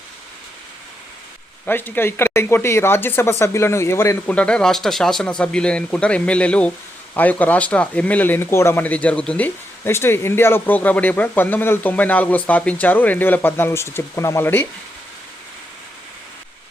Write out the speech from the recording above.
Right, ఇక ఇక్కడ ఇంకోటి, రాజ్యసభ సభ్యులను ఎవరు ఎన్నుకుంటారంటే రాష్ట్ర శాసన సభ్యులు ఎన్నుకుంటారు. ఎమ్మెల్యేలు ఆ యొక్క రాష్ట్ర ఎమ్మెల్యేలు ఎన్నుకోవడం అనేది జరుగుతుంది. నెక్స్ట్ ఇండియాలో ప్రో కబడ్డీ ఎప్పుడు? 1994లో స్థాపించారు. 2014 చెప్పుకున్నాం ఆల్రెడీ.